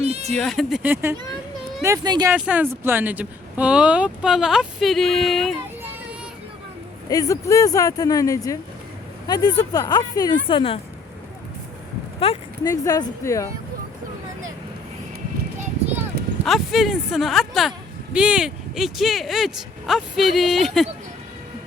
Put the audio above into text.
Bitiyor hadi. Defne gel sen zıpla anneciğim. Hoppala aferin. E zıplıyor zaten anneciğim. Hadi zıpla aferin sana. Bak ne güzel zıplıyor. Aferin sana atla. 1, 2, 3. Aferin.